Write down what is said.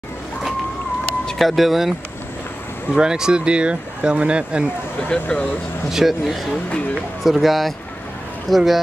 Check out Dylan. He's right next to the deer, filming it, and check out Carlos. And shit. This little guy. Little guy.